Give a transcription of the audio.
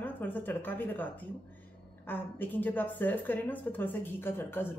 थोड़ा सा तड़का भी लगाती हूँ, लेकिन जब आप सर्व करें ना, उस पर थोड़ा सा घी का तड़का ज़रूर।